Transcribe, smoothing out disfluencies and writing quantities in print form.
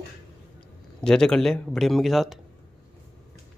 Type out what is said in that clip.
जय जय कर ले बड़ी अम्मी के साथ।